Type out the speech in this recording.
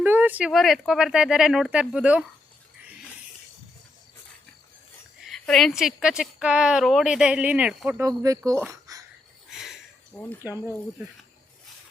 ಶಿವರು ಎತ್ಕೊ ಬರ್ತಾ ಇದ್ದಾರೆ, ನೋಡ್ತಾ ಇರ್ಬೋದು ಫ್ರೆಂಡ್ಸ್. ಚಿಕ್ಕ ಚಿಕ್ಕ ರೋಡ್ ಇದೆ ಇಲ್ಲಿ, ನಡ್ಕೊಂಡು ಹೋಗ್ಬೇಕು. ಫೋನ್ ಕ್ಯಾಮ್ರಾ ಹೋಗುತ್ತೆ.